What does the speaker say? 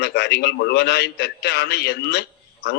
കാര്യങ്ങൾ മുഴുവനായും തെറ്റാണ് എന്ന്.